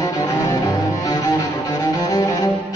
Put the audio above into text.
(no speech)